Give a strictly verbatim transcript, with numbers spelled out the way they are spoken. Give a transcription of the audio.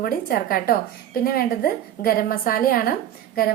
കൂടി ചേർക്കാം കേട്ടോ. പിന്നെ വേണ്ടത് ഗരം മസാലയാണ്. ഗരം.